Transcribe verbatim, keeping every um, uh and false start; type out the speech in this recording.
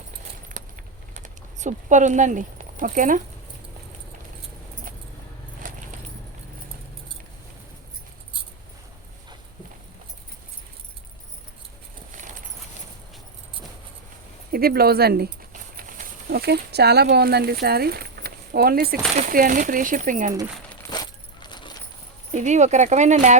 Super ఉందండి. ఓకేనా? ఇది బ్లౌజ్ అండి. ఓకే, చాలా బాగుందండి శారీ. Only six fifty అండి, ఫ్రీ షిప్పింగ్ అండి. ఇది ఒక రకమైన.